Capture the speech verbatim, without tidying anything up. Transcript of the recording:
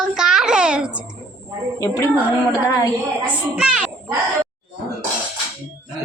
காடு. எப்படி குங்குமம் மட்டும் தான்.